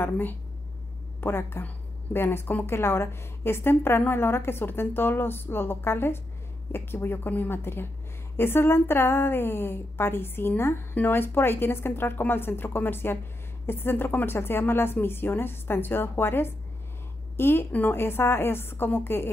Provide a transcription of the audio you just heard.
Por acá. Vean, es como que la hora es temprano, es la hora que surten todos los locales. Y aquí voy yo con mi material. Esa es la entrada de Parisina. No es por ahí, tienes que entrar como al centro comercial. Este centro comercial se llama Las Misiones, está en Ciudad Juárez. Y no, esa es como que